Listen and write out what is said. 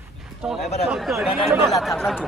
Đây, bắt đầu. Đây là thằng đang chủ.